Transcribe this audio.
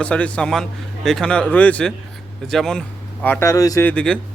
গ্রসারির সামান এখানে রয়েছে, যেমন আটা রয়েছে এদিকে।